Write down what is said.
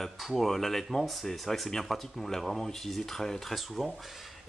Pour l'allaitement, c'est vrai que c'est bien pratique, nous on l'a vraiment utilisé très, très souvent.